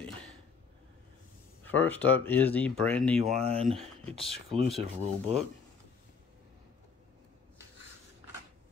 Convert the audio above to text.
First up is the Brandywine exclusive rulebook.